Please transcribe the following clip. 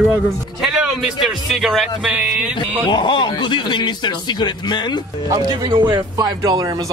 You're welcome. Hello, Mr. Cigarette Man. Whoa, good evening, Mr. Cigarette Man. I'm giving away a $5 Amazon.